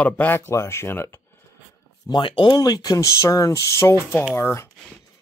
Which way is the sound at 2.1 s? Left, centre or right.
Left.